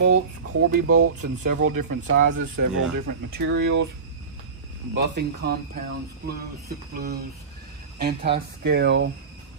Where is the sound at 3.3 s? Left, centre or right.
Right.